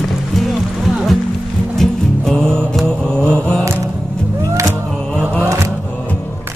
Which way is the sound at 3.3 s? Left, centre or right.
Centre.